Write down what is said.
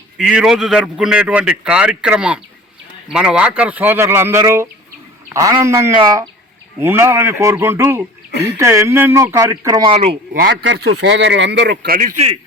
ఈరోజు జరుపుకునేటువంటి కార్యక్రమం మన వాకర్ సోదరులందరూ ఆనందంగా ఉండాలని కోరుకుంటూ ఇంకా ఎన్నెన్నో కార్యక్రమాలు వాకర్స్ సోదరులందరూ కలిసి.